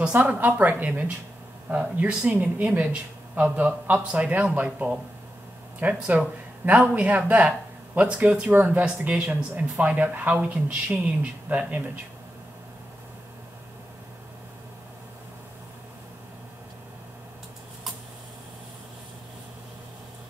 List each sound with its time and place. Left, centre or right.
0.1 s speech: right